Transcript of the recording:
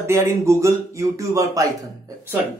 There in Google, YouTube or Python, sorry.